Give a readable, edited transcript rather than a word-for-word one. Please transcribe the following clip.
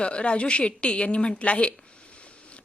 राजू शेट्टी यांनी म्हटलं आहे.